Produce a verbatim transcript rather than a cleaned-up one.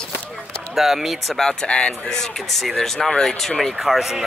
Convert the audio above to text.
The meet's about to end. As you can see, there's not really too many cars in the